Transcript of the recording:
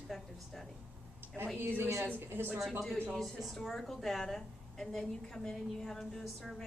Prospective study. And what you do is Using it as historical what you do, you use controls, yeah. historical data, and then you come in and you have them do a survey.